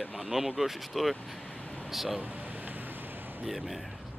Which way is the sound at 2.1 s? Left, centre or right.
Right.